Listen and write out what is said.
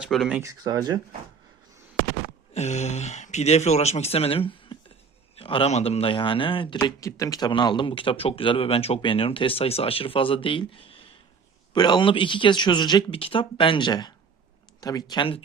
Bölüm eksik sadece. PDF ile uğraşmak istemedim. Aramadım da yani. Direkt gittim kitabını aldım. Bu kitap çok güzel ve ben çok beğeniyorum. Test sayısı aşırı fazla değil. Böyle alınıp iki kez çözülecek bir kitap bence. Tabii kendi.